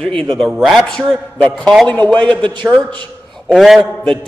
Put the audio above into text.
Either the rapture, the calling away of the church, or the